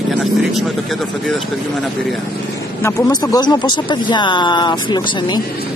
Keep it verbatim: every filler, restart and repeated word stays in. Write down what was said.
Για να στηρίξουμε το Κέντρο Φροντίδας Παιδιού με Αναπηρία. Να πούμε στον κόσμο πόσα παιδιά φιλοξενεί.